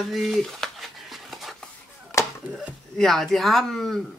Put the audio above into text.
Ja, die haben